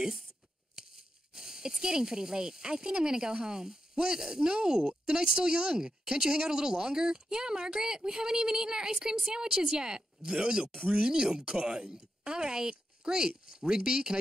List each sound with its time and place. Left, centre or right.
1.3 s speech: centre